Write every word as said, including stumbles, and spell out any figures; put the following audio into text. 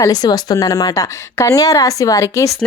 కలిసి వస్తుందన్నమాట. కన్యా రాశి వారికి.